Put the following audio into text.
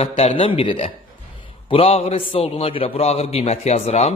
Qiymətlərindən biridir. Bura ağır hissə olduğuna görə bura ağır qiyməti yazıram.